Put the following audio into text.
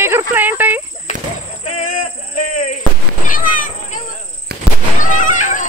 ఎగురుతున్నాయేంటాయి?